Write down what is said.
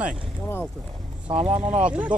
16. Somon 16.